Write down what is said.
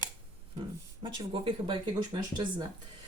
Macie w głowie chyba jakiegoś mężczyznę.